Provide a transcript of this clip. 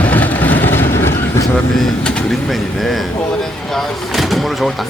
그 사람이 그린맨이네. 정말로 저걸 딱.